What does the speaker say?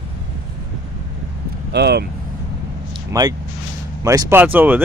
My spot's over